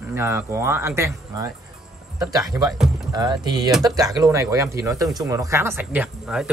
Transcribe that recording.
Có anten. Đấy. Tất cả như vậy. Đấy, thì tất cả cái lô này của em thì nói chung là nó khá là sạch đẹp. Đấy,